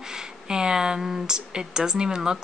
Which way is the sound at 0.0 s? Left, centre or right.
Centre.